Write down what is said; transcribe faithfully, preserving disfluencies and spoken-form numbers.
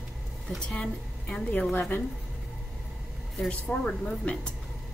The ten and the eleven. There's forward movement.